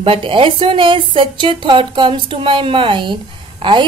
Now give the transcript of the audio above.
But as soon as such a thought comes to my mind, I